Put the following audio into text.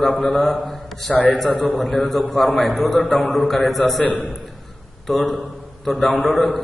आपल्याला शाळेचा जो भरलेला जो फॉर्म आहे तो जर डाउनलोड करायचा असेल तर तो डाउनलोड.